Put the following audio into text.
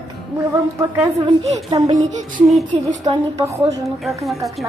Мы вам показывали, там были шницели, что они похожи, ну как на.